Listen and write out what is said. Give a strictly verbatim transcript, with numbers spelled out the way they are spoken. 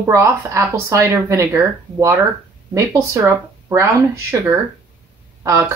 Broth, apple cider vinegar, water, maple syrup, brown sugar, uh,